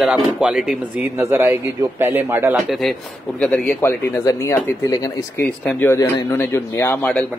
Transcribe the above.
आपको क्वालिटी मजीद नजर आएगी। जो पहले मॉडल आते थे उनके अंदर ये क्वालिटी नजर नहीं आती थी, लेकिन इसके इस टाइम जो है इन्होंने जो नया मॉडल।